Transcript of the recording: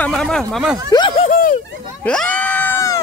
Mama, mama.